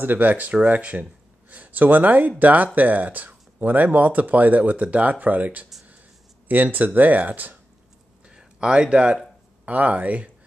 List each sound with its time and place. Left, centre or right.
0.0 s speech: right
8.3 s a sound: centre
9.7 s speech: right